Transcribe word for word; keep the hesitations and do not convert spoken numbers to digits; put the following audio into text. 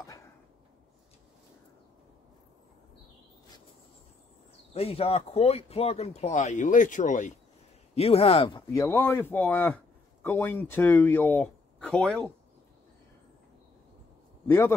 These are quite plug and play, literally. You have your live wire going to your coil. The other